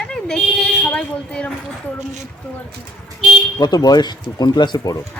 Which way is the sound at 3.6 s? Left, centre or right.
Left.